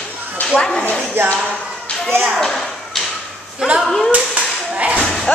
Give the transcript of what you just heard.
Quá này bây giờ. Yeah. You.